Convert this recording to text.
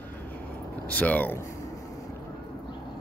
So.